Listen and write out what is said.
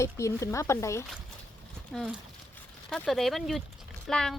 ปีนขึ้นมาปานใด เออ ถ้าตัวใดมันอยู่ล่าง